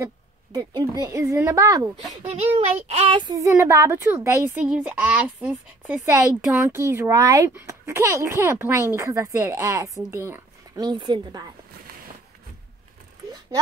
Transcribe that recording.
is in the Bible. And anyway, ass is in the Bible too. They used to use asses to say donkeys, right? You can't blame me because I said ass and damn. I mean, it's in the Bible.